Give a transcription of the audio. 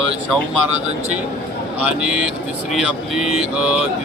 शाहू महाराजांची आणि तिसरी आपली.